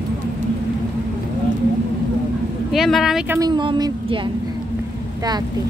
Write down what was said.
Yan, marami kaming moment dyan. Dati.